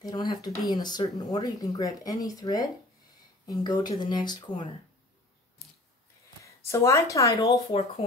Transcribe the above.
They don't have to be in a certain order. You can grab any thread and go to the next corner. So I tied all four